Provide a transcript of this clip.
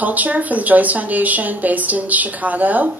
Culture for the Joyce Foundation based in Chicago.